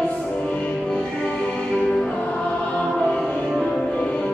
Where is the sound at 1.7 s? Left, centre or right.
Centre.